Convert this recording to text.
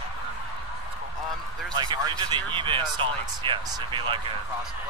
Like There's this if you did the eBay installments, yes, it'd be like a.